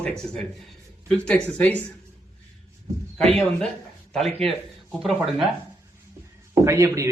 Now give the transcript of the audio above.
Exercise. Fifth exercise, கையை வந்து தலைக்கு குப்புறப்படுங்க. கையை இப்படி.